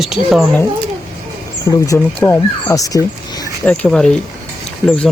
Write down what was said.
বৃষ্টির কারণে লোকজন কম আজকে, একেবারেই লোকজন।